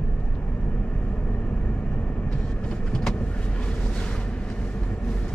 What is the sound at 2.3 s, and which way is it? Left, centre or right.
Vehicle, left.